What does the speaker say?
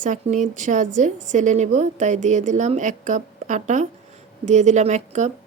চাকনির সাহায্যে চেলে নেব। তাই দিয়ে দিলাম 1 কাপ আটা, দিয়ে দিলাম 1 কাপ।